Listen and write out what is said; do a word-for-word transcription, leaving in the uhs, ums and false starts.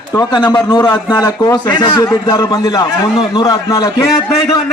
Token number ನೂರ ಹದಿನಾಲ್ಕು ಯಶಸ್ವಿ ಬಿಡ್ದಾರರು ಬಂದಿಲ್ಲ. ಮುನ್ನೂ ನೂರ ಹದಿನಾಲ್ಕು. ಕೆ ಹದಿನೈದು.